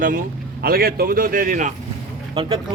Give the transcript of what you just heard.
అలాగే 9వ తేదీన బర్కత్.